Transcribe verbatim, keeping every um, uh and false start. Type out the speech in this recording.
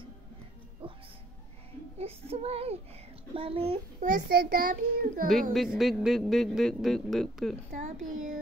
Oops. It's right. Mommy, where's the W go? Big, big, big, big, big, big, big, big, big. W.